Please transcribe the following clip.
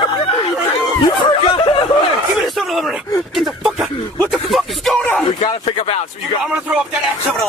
You forgot. Give me the 7-Eleven right now. Get the fuck out. What the fuck is going on? We gotta pick up Alex. I'm gonna throw up that ass. 7-Eleven.